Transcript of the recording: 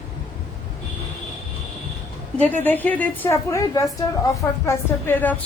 যেটা দেখিয়ে দিচ্ছি আপুরা, এই ড্রেসটার অফার প্রাইসটা পেয়ে যাচ্ছে।